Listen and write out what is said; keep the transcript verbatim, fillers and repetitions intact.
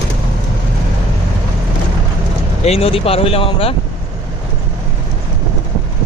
এই নদী পার হইলাম আমরা।